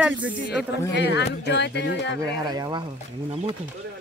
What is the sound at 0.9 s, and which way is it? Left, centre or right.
Speech, left.